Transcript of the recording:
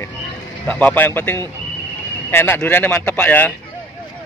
Nggak apa-apa, yang penting enak duriannya mantep Pak ya.